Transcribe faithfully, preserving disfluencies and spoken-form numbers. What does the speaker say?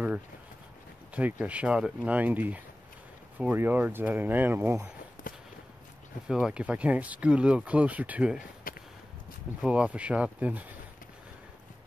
Take a shot at ninety-four yards at an animal. I feel like if I can't scoot a little closer to it and pull off a shot, then